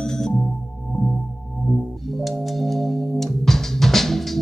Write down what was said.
(no speech)